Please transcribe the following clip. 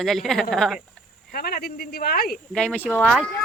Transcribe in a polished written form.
झाले. हा म्हणा, दिन दिन दिवाळी. गाई म्हशी बाबा.